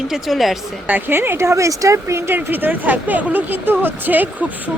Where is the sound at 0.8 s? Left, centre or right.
Right.